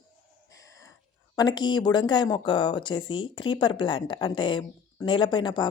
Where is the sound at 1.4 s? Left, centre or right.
Centre.